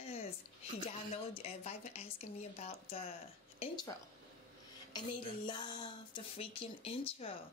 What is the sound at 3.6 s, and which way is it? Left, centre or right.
Speech, centre.